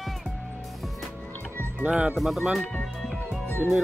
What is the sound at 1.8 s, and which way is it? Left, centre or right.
Speech, centre.